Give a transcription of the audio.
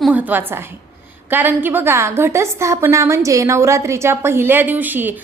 महत्त्वाचं आहे. कारण की बघा, घटस्थापना म्हणजे नवरात्रीच्या पहिल्या दिवशी.